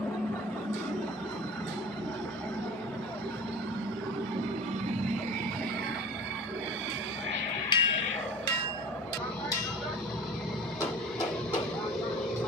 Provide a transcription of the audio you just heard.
(no speech)